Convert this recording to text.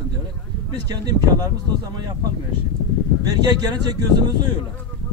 Diyorlar. Biz kendi imkanlarımızla o zaman yapalım her şeyi. Vergiye gelince gözümüzü uyuyorlar.